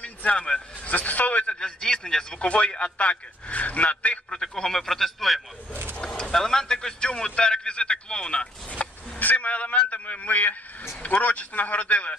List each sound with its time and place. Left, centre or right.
0.0 s a sound: left
0.8 s a man's voice: left
1.6 s speech: centre
4.3 s speech: centre
5.7 s a sound: right
5.9 s speech: centre